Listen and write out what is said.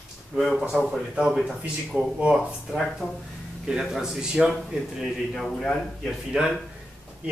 Luego pasamos por el estado metafísico o abstracto, que es la transición entre el inaugural y el final. Y